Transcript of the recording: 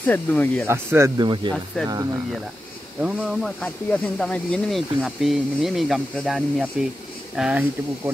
අස්වැද්දුම කියලා. අස්වැද්දුම කියලා. අස්වැද්දුම කියලා. ඔහොම කට්ටිය වශයෙන් තමයි තියෙන්නේ මේ. ඉතින් අපේ නෙමෙයි මේ ගම් ප්‍රධානී මේ අපේ හිටපු.